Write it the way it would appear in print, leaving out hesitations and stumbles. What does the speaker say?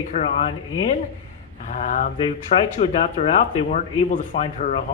Her on in. They tried to adopt her out. They weren't able to find her a home.